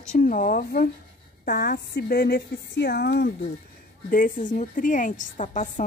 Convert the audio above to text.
Nova tá se beneficiando desses nutrientes, tá passando.